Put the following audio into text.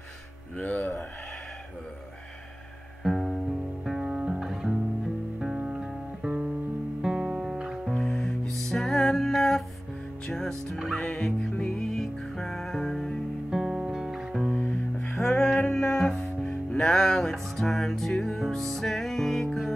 You said enough just to make me cry. I've heard enough, now it's time to say goodbye.